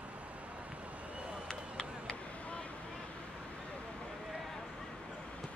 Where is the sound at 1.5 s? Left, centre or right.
Centre.